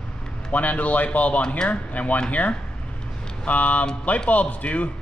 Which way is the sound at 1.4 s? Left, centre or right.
Left.